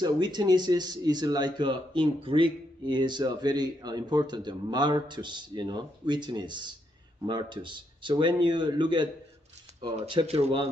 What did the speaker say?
Witnesses is like in Greek is very important. Martus, witness, martus. So when you look at chapter 1.